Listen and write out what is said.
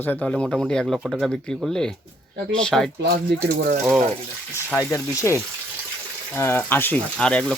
তাহলে মোটামুটি 1 লক্ষ টাকা বিক্রি করলে 1 লক্ষ 60 প্লাস বিক্রি করা। ও, 60 আর 20-এ 80, আর 1 লক্ষ।